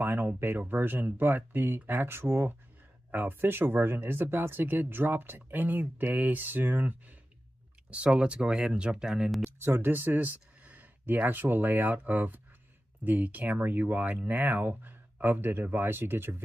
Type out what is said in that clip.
Final beta version, but the actual official version is about to get dropped any day soon. So let's go ahead and jump down in. So this is the actual layout of the camera UI now of the device. You get your